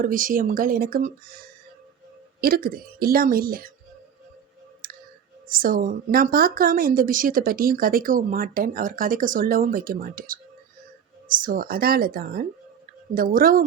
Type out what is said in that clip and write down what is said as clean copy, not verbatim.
விஷயங்கள் எனக்கும் இருக்குது, இல்லாமல் இல்லை. ஸோ நான் பார்க்காம எந்த விஷயத்தை பற்றியும் கதைக்கவும் மாட்டேன், அவர் கதைக்க சொல்லவும் வைக்க மாட்டார். ஸோ அதால் தான் இந்த உறவு.